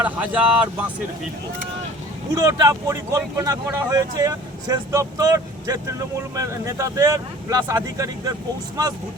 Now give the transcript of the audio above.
হাজার বাঁশের বিলবোর্ড। পুরোটা পরিকল্পনা করা হয়েছে সেচ দপ্তর, যে তৃণমূল নেতাদের প্লাস আধিকারিকদের পৌষ মাস।